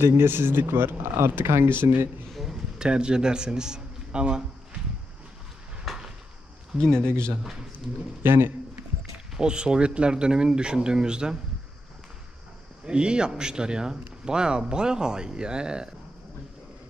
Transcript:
Dengesizlik var. Artık hangisini tercih ederseniz. Ama yine de güzel. Yani o Sovyetler dönemini düşündüğümüzde iyi yapmışlar ya. Baya baya iyi ya.